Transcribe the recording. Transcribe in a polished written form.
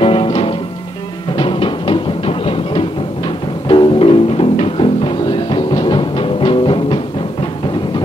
(no speech)